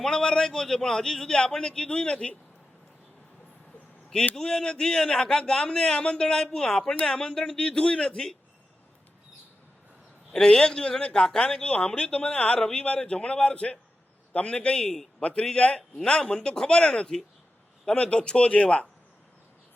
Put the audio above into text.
જમણવાર રાખ્યો છે, પણ હજી સુધી આપણને કીધું નથી, કીધું એ નથી. અને આખા ગામને આમંત્રણ આપ્યું, આપણને આમંત્રણ દીધું નથી. એટલે એક દિવસ એને કાકાને કીધું, સાંભળ્યું તમને આ રવિવારે જમણવાર છે, તમને કઈ ભત્રીજાએ? ના, મને તો ખબર નથી, તમે તો છો જેવા.